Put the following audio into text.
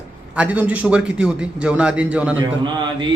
आधी तुमची शुगर किती होती जेवणाआधी आणि जेवणानंतर? जेवणाआधी.